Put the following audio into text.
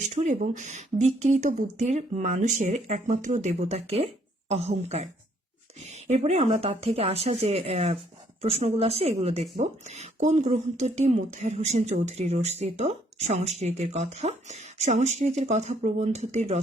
নিষ্ঠুর এবং বিকৃত বুদ্ধির মানুষের একমাত্র দেবতাকে? অহংকার। এরপরে আমরা তার থেকে আসা যে প্রশ্নগুলো আছে এগুলো দেখব। কোন গ্রন্থটি মোতাহের হোসেন চৌধুরী রচিত? সংস্কৃতির কথা। সংস্কৃতির কথা প্রবন্ধটির।